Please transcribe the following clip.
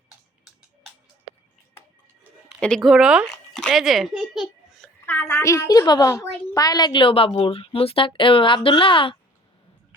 এদিক ঘোরো, এই যে। ইরে বাবা, পায়ে লাগলো বাবুর। মুস্তাক, আব্দুল্লাহ।